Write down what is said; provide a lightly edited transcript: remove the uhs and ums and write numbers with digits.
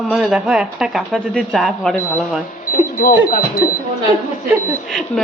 মানে দেখো একটা কাপে যদি চা পড়ে ভালো হয়।